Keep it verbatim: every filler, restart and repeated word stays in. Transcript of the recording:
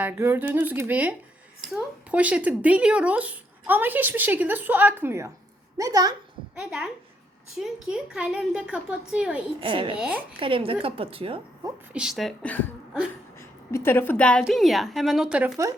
Gördüğünüz gibi Su. Poşeti deliyoruz ama hiçbir şekilde su akmıyor. Neden? Neden? Çünkü kalem de kapatıyor içini. Evet. Kalem de kapatıyor. Hop işte bir tarafı deldin ya, hemen o tarafı.